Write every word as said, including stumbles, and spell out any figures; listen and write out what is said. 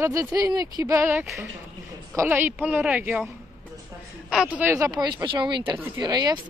Tradycyjny kibelek kolei Polregio. A tutaj jest zapowiedź pociągu Intercity Rejewski.